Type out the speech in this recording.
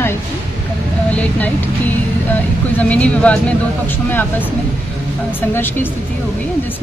आई थी कल late night कि कोई ज़मीनी विवाद में दो पक्षों में आपस में संघर्ष की स्थिति हो गई है, जिसमें।